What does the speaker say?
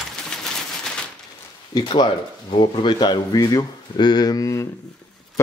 E claro, vou aproveitar o vídeo.